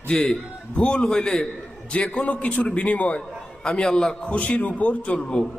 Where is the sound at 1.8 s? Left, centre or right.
Left.